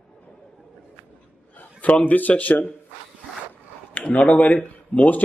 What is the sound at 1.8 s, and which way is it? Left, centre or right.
Speech, left.